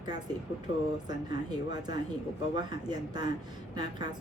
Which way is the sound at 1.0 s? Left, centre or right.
Centre.